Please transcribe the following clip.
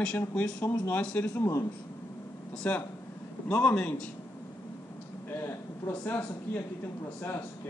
Mexendo com isso somos nós, seres humanos, tá certo? Novamente, o processo aqui tem um processo que